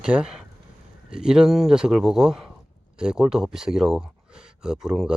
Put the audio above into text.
이렇게 이런 녀석을 보고 골드 호피석이라고 부르는 것.